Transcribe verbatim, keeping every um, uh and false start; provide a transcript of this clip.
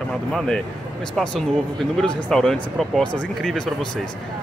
Chamado Mané, um espaço novo com inúmeros restaurantes e propostas incríveis para vocês.